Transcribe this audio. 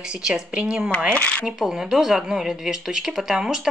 Сейчас принимает неполную дозу, одну или две штучки, потому что